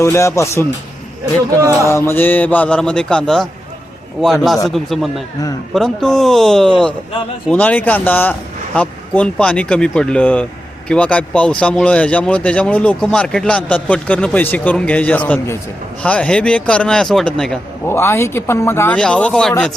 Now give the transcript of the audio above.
ठेवल्यापासून म्हणजे बाजारामध्ये कांदा वाढला असं तुमचं म्हणणं आहे. परंतु उन्हाळी कांदा हा कोण पाणी कमी पडलं किंवा काय पावसामुळं ह्याच्यामुळं त्याच्यामुळं लोक मार्केटला आणतात, पटकन पैसे करून घ्यायचे असतात. घ्यायचे. हा हे बी एक कारण आहे असं वाटत नाही का? हो, आहे की, पण मग 8 म्हणजे आवक दिवस वाढण्याचं.